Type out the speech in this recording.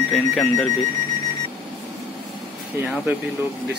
Train के अंदर भी यहाँ पे भी लोग।